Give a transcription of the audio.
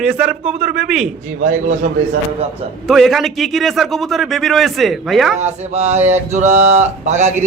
Racer কবুতর baby? জি ভাই, এগুলো সব রেসারের বাচ্চা। তো এখানে কি কি রেসার কবুতরের বেবি রয়েছে ভাইয়া? আছে ভাই এক জোড়া বাঘাগিরি।